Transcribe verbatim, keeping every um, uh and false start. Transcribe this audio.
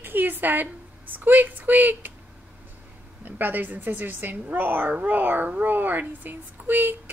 He said. Squeak, squeak. The brothers and sisters saying, roar, roar, roar. And he's saying, squeak.